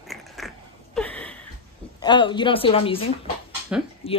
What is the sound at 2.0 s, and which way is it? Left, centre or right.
A woman's voice, centre.